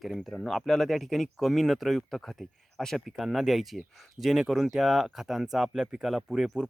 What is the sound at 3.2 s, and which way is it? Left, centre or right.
Speech, centre.